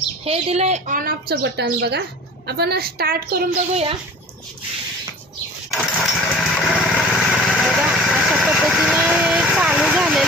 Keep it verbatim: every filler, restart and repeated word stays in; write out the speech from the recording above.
हे दिलंय on ऑफचं button. बघा, आपण स्टार्ट करून बघूया. बघा, अशा पद्धतीने हे चालू झालेलं.